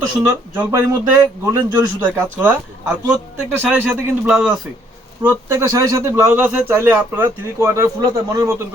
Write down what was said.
সুন্দর জলপাইয়ের মধ্যে গোল্ডেন জরি সুতায় কাজ করা। আর প্রত্যেকটা শাড়ির সাথে কিন্তু ব্লাউজ আছে, প্রত্যেকটা শাড়ির সাথে ব্লাউজ আছে। চাইলে আপনারা 3 কোয়ার্টার ফুল হাতা মনের মতন।